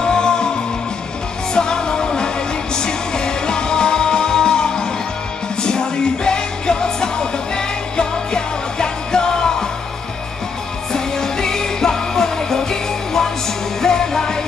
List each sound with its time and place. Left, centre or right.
0.0 s music: left
10.9 s music: centre